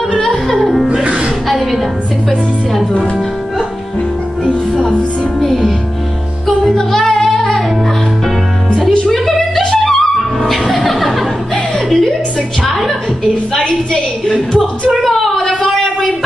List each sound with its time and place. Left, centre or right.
1.0 s music: right
1.5 s music: centre
5.4 s music: centre
9.8 s music: centre
13.6 s a sound: centre
14.6 s a sound: centre